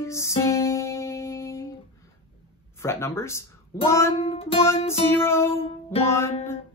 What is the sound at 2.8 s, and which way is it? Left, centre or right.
Speech, centre.